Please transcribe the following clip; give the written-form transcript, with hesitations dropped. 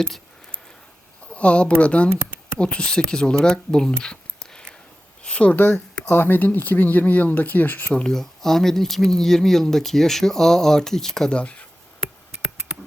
A buradan 38 olarak bulunur. Soruda Ahmet'in 2020 yılındaki yaşı soruluyor. Ahmet'in 2020 yılındaki yaşı A artı 2 kadar.